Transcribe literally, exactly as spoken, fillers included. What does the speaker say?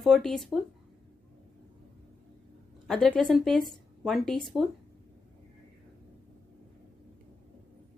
Four teaspoon. अदरक लहसुन paste one teaspoon.